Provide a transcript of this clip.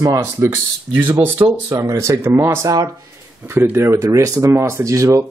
Moss looks usable still, so I'm going to take the moss out, put it there with the rest of the moss that's usable.